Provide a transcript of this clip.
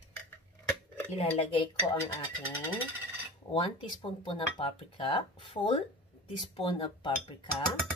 Ilalagay ko ang aking 1 teaspoon po na paprika, full teaspoon of paprika.